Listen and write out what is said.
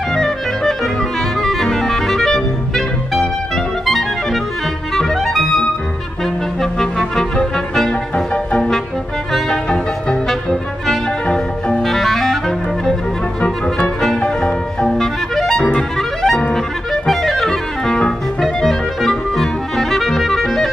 (no speech)